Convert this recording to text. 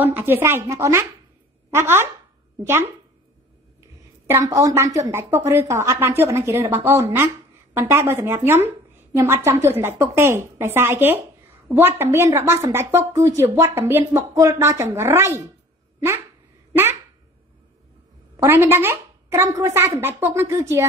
អធិស្ឋានណាបងណាបងអូនអញ្ចឹងត្រង់បងអូនបានជួបសម្ដេចពុកឬក៏អត់បានជួបអានឹងជារឿងរបស់បងអូនណាប៉ុន្តែបើសម្រាប់ខ្ញុំខ្ញុំអត់ចង់ជួបសម្ដេចពុកទេដោយសារអីគេវត្តមានរបស់សម្ដេចពុកគឺជាវត្តមានបុគ្គលដ៏ចង្រៃណាណាបងឯងមិនដឹងទេក្រុមគ្រួសារសម្ដេចពុកហ្នឹងគឺជា។